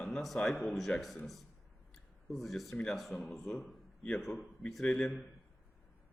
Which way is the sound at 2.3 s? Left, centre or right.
Centre.